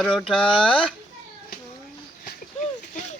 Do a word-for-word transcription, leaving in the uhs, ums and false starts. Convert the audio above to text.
বারোটা।